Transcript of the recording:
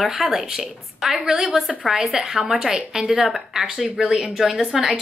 Highlight shades. I really was surprised at how much I ended up actually really enjoying this one. I